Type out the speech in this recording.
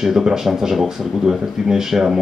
Je dobrá šanca, že voxely budú efektívnejšie a